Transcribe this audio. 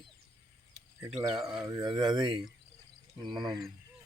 ఇట్లా అది మనం.